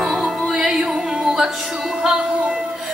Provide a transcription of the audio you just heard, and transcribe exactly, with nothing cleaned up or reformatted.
부부의 용모가 추하고.